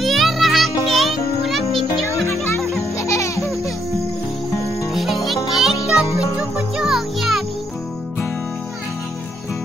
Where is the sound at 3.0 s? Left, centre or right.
Left.